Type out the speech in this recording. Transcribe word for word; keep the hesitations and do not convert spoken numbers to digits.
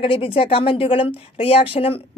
പ്രകടിപ്പിച്ച കമന്റുകളും റിയാക്ഷനും.